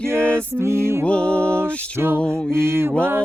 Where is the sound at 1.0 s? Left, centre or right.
Left.